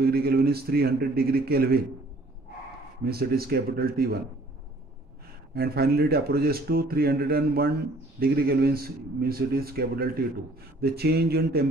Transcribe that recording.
Degree Kelvin is 300 degree Kelvin, means it is capital T1, and finally it approaches to 301 degree Kelvin, means it is capital T2. The change in temperature.